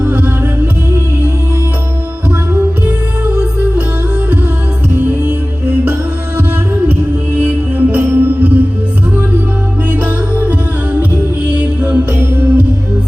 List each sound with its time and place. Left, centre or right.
0.0 s music: right
2.5 s music: right
4.9 s music: right
9.9 s music: right
11.5 s music: right
12.1 s music: right